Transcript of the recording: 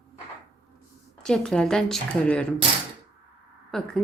Cetvelden çıkarıyorum. Bakın.